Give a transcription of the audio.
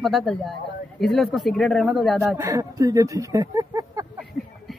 पता चल जाएगा, इसलिए उसको सीक्रेट रहना तो ज्यादा अच्छा है। ठीक है ठीक है।